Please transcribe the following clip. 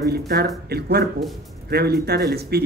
Rehabilitar el cuerpo, rehabilitar el espíritu.